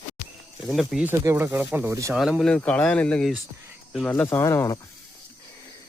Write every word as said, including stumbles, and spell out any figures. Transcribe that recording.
ഇതിന്റെ പീസൊക്കെ ഇവിടെ കിടപ്പുണ്ട്. ഒരു ശാലം പോലും കളയാനില്ല ഗെയ്സ്. ഇത് നല്ല സാധനമാണ്.